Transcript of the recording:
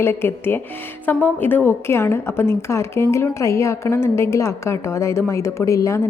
എത്തിയ സംഭവം ഇത് ഓക്കെയാണ്. അപ്പോൾ നിങ്ങൾക്ക് ആർക്കെങ്കിലും ട്രൈ ആക്കണം എന്നുണ്ടെങ്കിൽ ആക്കാം കേട്ടോ. അതായത് മൈദപ്പൊടി ഇല്ലാന്നുണ്ടെങ്കിൽ.